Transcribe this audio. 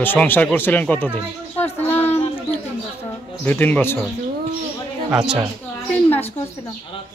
সংসার করছিলেন কতদিন? করছিলাম 2-3 বছর। 2-3 বছর। আচ্ছা। 3 মাস করছিলাম।